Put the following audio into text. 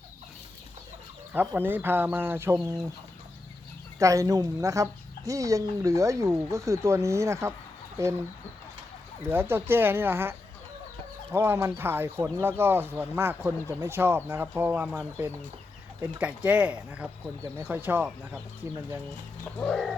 ครับวันนี้พามาชม ไก่หนุ่มนะครับ ที่ยังเหลืออยู่ก็คือตัวนี้นะครับ เป็น เหลือเจ้าแจ้นี่แหละฮะ เพราะว่ามันถ่ายขนแล้วก็ส่วนมากคนจะไม่ชอบนะครับ เพราะว่ามันเป็นไก่แจ้นะครับ คนจะไม่ค่อยชอบนะครับ ที่มันยัง